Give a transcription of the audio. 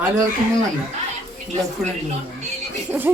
പാലിറക്കുന്നതല്ല, നമ്മളെപ്പോഴും.